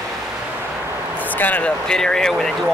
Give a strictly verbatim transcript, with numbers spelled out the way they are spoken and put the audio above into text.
This is kind of the pit area where they do